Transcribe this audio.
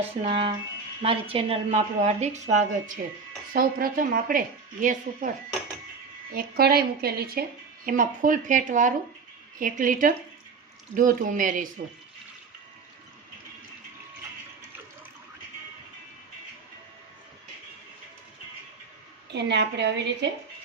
કૃષ્ણ, મારી ચેનલમાં આપણું હાર્દિક સ્વાગત છે. સૌ પ્રથમ આપણે ગેસ ઉપર એક કઢાઈ મૂકેલી છે, એમાં ફૂલ ફેટવાળું 1 લીટર દૂધ ઉમેરીશું. એને આપણે આવી રીતે